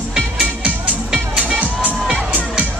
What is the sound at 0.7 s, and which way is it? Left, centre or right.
Music, right.